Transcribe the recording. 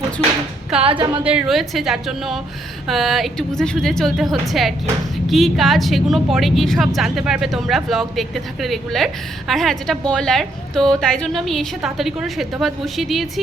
প্রচুর কাজ আমাদের রয়েছে, যার জন্য একটু বুঝে সুঝে চলতে হচ্ছে আর কি। কী কাজ সেগুলো পরে গিয়ে সব জানতে পারবে তোমরা ভ্লগ দেখতে থাকলে রেগুলার। আর হ্যাঁ, যেটা বলার, তো তাই জন্য আমি এসে তাড়াতাড়ি করে সেদ্ধ ভাত বসিয়ে দিয়েছি।